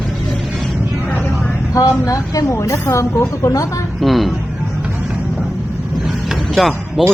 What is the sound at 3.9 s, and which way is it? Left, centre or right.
Speech, centre.